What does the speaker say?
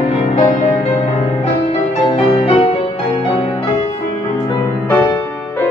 (no speech)